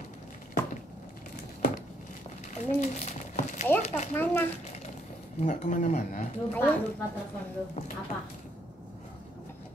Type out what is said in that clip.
Ini ayah ke mana? Nggak kemana-mana. Lupa telepon lu. Apa?